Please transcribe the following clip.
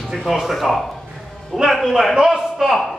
Sitten nostetaan. Tulee, tulee, nosta!